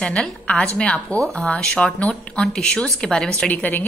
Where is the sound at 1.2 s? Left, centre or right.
Centre.